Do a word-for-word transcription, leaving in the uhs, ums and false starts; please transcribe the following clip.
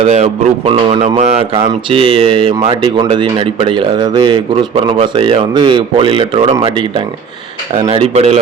அதை ப்ரூவ் பண்ண வேணாமா காமிச்சு மாட்டி கொண்டதின் அடிப்படையில், அதாவது குரு பர்னபாஸ் ஐயா வந்து போலி லெட்டரோட மாட்டிக்கிட்டாங்க. அதன் அடிப்படையில்.